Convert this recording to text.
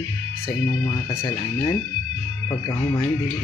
sa imong mga kasalanan. Pagkahuman, dili.